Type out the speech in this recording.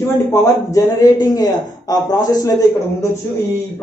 ఇటువంటి power generating process అయితే ఇక్కడ ఉండొచ్చు. ఈ.